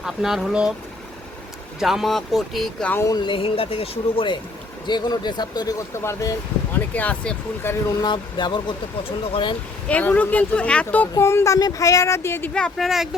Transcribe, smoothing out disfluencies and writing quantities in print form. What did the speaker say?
আপনার হলো জামা, কোটি, গাউন, লেহেঙ্গা থেকে শুরু করে যে কোনো ড্রেস আপ তৈরি করতে পারবেন। অনেকে আছে ফুলকারির ওড়না ব্যবহার করতে পছন্দ করেন, তারা ওড়নার এগুলো কিন্তু জন্য নিতে পারবেন। এত কম দামে ভাইয়ারা দিয়ে দিবে, আপনারা একদম।